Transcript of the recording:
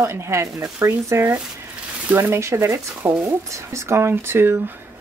And had in the freezer. You want to make sure that it's cold. Just going to